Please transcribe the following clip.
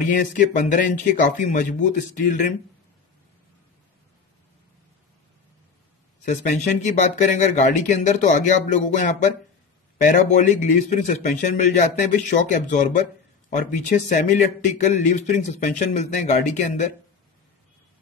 ये इसके 15 इंच के काफी मजबूत steel rim. Suspension की बात करें अगर गाड़ी के अंदर तो आगे आप लोगों को यहाँ पर parabolic leaf spring suspension मिल जाते हैं with shock absorber, और पीछे semi elliptical leaf spring suspension मिलते हैं गाड़ी के अंदर।